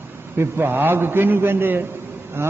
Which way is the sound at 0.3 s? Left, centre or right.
Right.